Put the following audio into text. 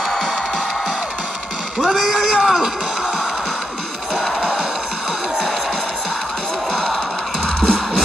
Let me hear you!